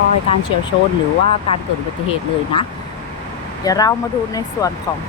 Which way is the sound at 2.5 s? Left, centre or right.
Centre.